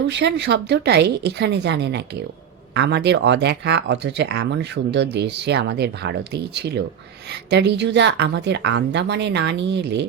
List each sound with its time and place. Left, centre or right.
0.1 s speech: right